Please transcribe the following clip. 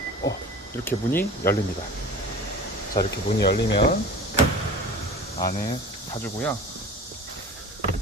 이렇게 문이 열립니다. 자, 이렇게 문이 열리면 안에 타주고요.